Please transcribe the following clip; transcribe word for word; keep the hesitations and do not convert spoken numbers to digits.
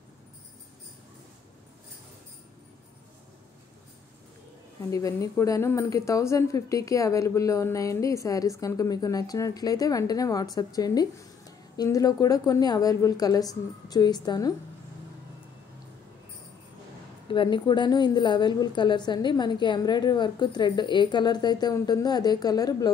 And ఇవన్నీ కూడాను మనకి thousand fifty K అవైలబుల్లో ఉన్నాయండి. ఈ శారీస్ కనుక మీకు నచ్చినట్లయితే వెంటనే వాట్సాప్ చేయండి. ఇందులో కూడా కొన్ని అవైలబుల్ కలర్స్ చూపిస్తాను. ఇవన్నీ కూడాను ఇందులో అవైలబుల్ కలర్స్ అండి. మనకి embroidery work thread ఏ కలర్తో అయితే ఉంటుందో అదే కలర్ బ్లౌజ్.